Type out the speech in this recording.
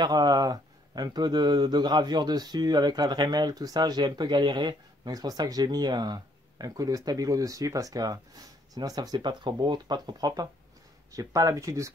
Un peu de gravure dessus avec la Dremel, tout ça, j'ai un peu galéré. Donc c'est pour ça que j'ai mis un coup de stabilo dessus parce que sinon ça faisait pas trop beau, pas trop propre. J'ai pas l'habitude de